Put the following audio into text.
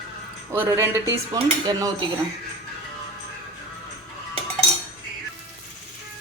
ஒரு 2 டீஸ்பூன் எண்ணெய் ஊற்றிக்கிறேன்.